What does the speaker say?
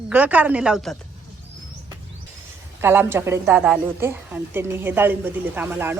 सगळं कारणे लावतात. काल आमच्याकडे एक दादा आले होते आणि त्यांनी हे डाळिंब दिलेत आम्हाला आणून.